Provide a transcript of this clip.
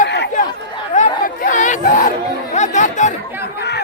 पक्क्या, ए, पक्क्या, ए, धर, ए, धर, धर.